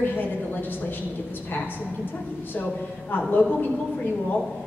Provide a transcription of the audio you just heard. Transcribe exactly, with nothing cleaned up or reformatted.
Spearheaded the legislation to get this passed in Kentucky. So uh, local people for you all.